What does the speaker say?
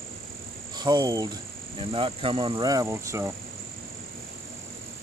hold and not come unraveled. So.